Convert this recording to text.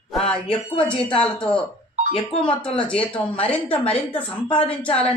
ఎక్కువ జీతాలతో, ఎక్కువ మొత్తంలో జీతం మరింత మరింత సంపాదించాలని.